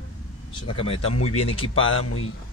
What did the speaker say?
Es una camioneta muy bien equipada, muy